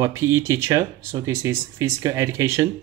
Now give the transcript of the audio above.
PE teacher. So this is physical education.